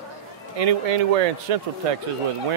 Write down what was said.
Anywhere in Central Texas with wind.